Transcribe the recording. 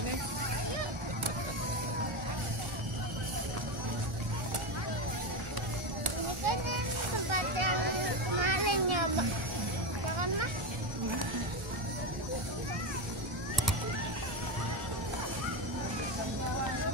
Ini kan tempat yang kemarin ya, Mbak. Ya kan, Mas?